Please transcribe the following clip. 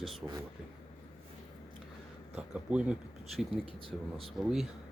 З'ясовувати. Так, а пойми під підшипники — це у нас вали.